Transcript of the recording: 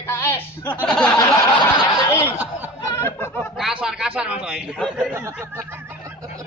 PKS. Kasar-kasar Mas Oi.